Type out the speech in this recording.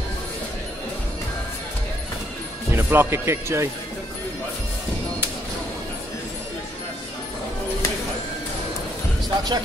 You're gonna block a kick, Jay. Start checking.